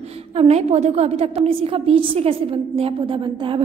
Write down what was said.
अब नए पौधे को अभी तक तो हमने सीखा बीज से कैसे नया पौधा बनता है। अब।